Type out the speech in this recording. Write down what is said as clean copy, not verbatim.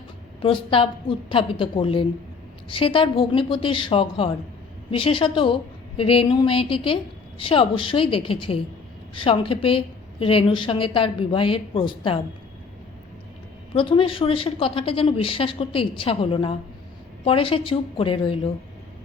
প্রস্তাব উত্থাপিত করলেন। সে তার ভগ্নিপতির স্বঘর, বিশেষত রেণু মেয়েটিকে সে অবশ্যই দেখেছে। সংক্ষেপে রেণুর সঙ্গে তার বিবাহের প্রস্তাব। প্রথমে সুরেশের কথাটা যেন বিশ্বাস করতে ইচ্ছা হলো না, পরে সে চুপ করে রইল।